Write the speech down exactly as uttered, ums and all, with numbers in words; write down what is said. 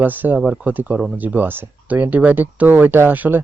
আছে, আবার ক্ষতিকর অণুজীবও আছে। তো অ্যান্টিবায়োটিক তো ওইটা আসলে।